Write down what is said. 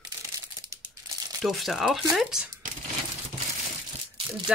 Durfte auch mit.